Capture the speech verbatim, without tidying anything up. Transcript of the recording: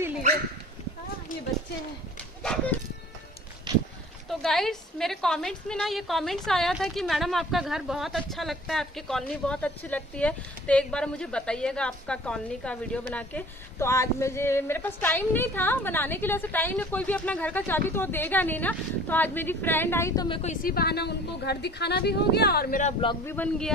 इसीलिए हाँ, ये बच्चे हैं। तो गाइड्स मेरे कमेंट्स में ना ये कमेंट्स आया था कि मैडम आपका घर बहुत अच्छा लगता है, आपकी कॉलोनी बहुत अच्छी लगती है, तो एक बार मुझे बताइएगा आपका कॉलोनी का वीडियो बना के। तो आज मुझे मेरे पास टाइम नहीं था बनाने के लिए, ऐसे टाइम में कोई भी अपना घर का चाबी तो देगा नहीं ना, तो आज मेरी फ्रेंड I तो मेरे को इसी बहाना उनको घर दिखाना भी हो गया और मेरा ब्लॉग भी बन गया।